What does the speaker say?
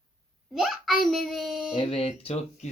Ve annenin. Evet, çok güzel.